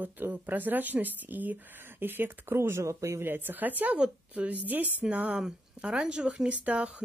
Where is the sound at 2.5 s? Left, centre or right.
Right.